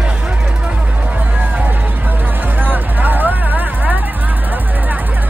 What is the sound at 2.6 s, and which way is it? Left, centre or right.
Vehicle, right.